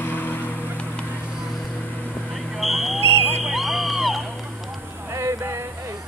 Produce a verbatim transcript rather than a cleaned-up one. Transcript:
Hey, man. Hey.